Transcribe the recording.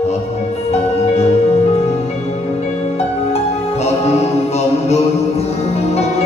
Khát vọng đôi cao, khát vọng đôi cao.